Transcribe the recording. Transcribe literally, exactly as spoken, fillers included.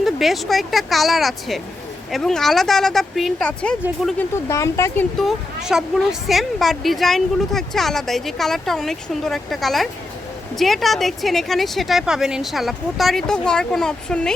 কিন্তু বেশ কয়েকটা কালার আছে এবং আলাদা আলাদা প্রিন্ট আছে, যেগুলো কিন্তু দামটা কিন্তু সবগুলো সেম বা ডিজাইনগুলো থাকছে আলাদা। এই যে কালারটা অনেক সুন্দর একটা কালার, যেটা দেখছেন এখানে সেটাই পাবেন ইনশাল্লাহ, প্রতারিত হওয়ার কোনো অপশন নেই।